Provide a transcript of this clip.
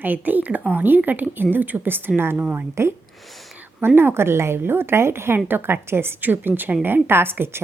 అయితే ఇక్కడ onion cutting ఎందుకు చూపిస్తున్నాను అంటే, మొన్న ఒకరు లైవ్లో రైట్ హ్యాండ్తో కట్ చేసి చూపించండి అని టాస్క్ ఇచ్చారు.